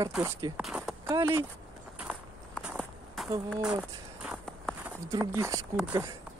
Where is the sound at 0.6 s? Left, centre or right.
Centre.